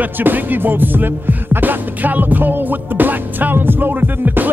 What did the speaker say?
Bet your Biggie won't slip. I got the calico with the black talons loaded in the clip.